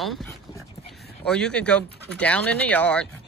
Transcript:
Or you can go down in the yard.